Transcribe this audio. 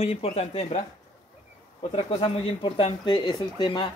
Muy importante, hembra. Otra cosa muy importante es el tema.